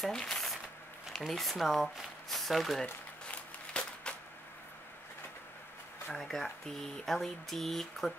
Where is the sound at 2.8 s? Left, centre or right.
Centre.